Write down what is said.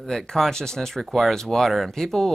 That consciousness requires water, and people